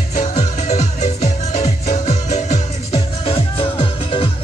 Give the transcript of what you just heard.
(no speech)